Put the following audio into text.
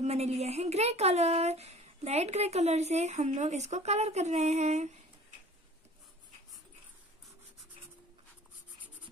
मैंने लिया है grey colour, light grey colour से हम लोग इसको कलर कर रहे हैं।